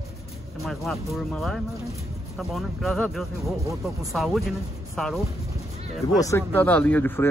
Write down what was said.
Tem mais uma turma lá, mas tá bom, né? Graças a Deus, voltou com saúde, né? Sarou. E você que está na linha de frente.